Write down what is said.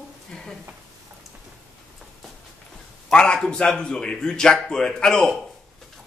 Voilà, comme ça, vous aurez vu Jack Poète. Alors,